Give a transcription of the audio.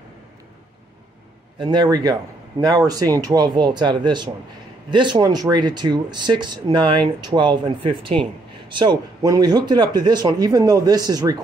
And there we go. Now we're seeing 12 volts out of this one. This one's rated to 6, 9, 12, and 15. So when we hooked it up to this one, even though this is